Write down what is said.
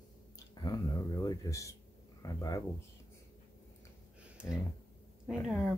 I don't know, really, just my Bibles. You know? Made our